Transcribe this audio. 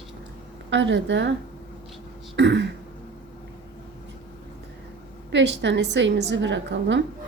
Arada 5 tane sayımızı bırakalım.